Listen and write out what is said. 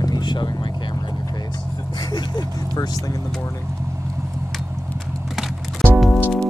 Me shoving my camera in your face. First thing in the morning.